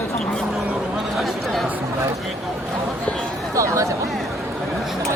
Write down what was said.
입문용으로 하는 너 안 마셔?